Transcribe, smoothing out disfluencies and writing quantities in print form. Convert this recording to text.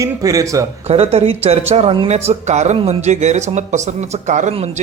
तीन फेरेचं. खरं तर ही चर्चा रंगण्याचं कारण म्हणजे, गैरसमज पसरण्याचं कारण म्हणजे.